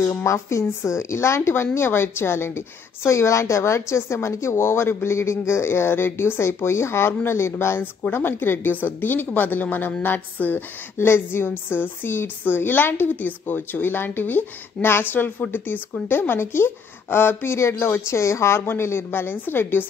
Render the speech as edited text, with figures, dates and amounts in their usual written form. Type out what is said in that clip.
Muffins ఇలాంటివన్నీ avoid చేయాలండి. So ఇలాంటి అవాయిడ్ చేస్తే మనకి over bleeding reduce అయిపోయి హార్మోనల్ ఇంబ్యాలెన్స్ కూడా మనకి రెడ్యూస్ అవుతుంది. దీనికి బదులు మనం nuts, legumes, seeds ఇలాంటివి తీసుకోవచ్చు. ఇలాంటివి న్యాచురల్ ఫుడ్ తీసుకుంటే మనకి పీరియడ్లో వచ్చే hormonal imbalance reduce.